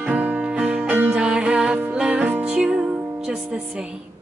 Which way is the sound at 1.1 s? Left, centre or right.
Centre.